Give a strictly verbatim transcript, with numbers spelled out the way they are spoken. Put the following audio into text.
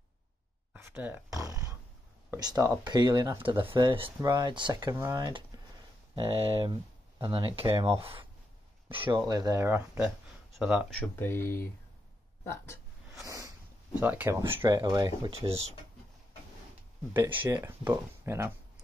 After it started peeling after the first ride, second ride, um, and then it came off shortly thereafter. So that should be that. So that came off straight away, which is a bit shit, but you know.